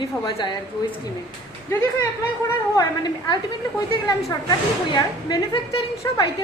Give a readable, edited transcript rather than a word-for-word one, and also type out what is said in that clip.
হওয়া যায় আর কি ওই স্কিমে। যদি কেউ অ্যাপ্লাই করার হয়, মানে আলটিমেটলি কইতে গেলে আমি শর্টকাটলি কই আর ম্যানুফ্যাকচারিং সব আইটেম।